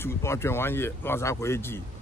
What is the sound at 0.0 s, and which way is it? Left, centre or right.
Speech, centre.